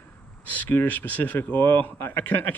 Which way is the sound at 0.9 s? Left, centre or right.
Left.